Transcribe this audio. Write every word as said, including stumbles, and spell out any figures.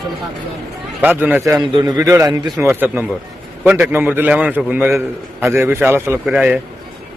পাঁচজন। পাঁচজন আছে। ধরুন ভিডিওটা আনি দিচ্ছেন, হোয়াটসঅ্যাপ নম্বর, কন্ট্যাক্ট নম্বর দিলে আমার ফোন মারে আজ এ বিষয়ে আলোচনা করে আয়ে।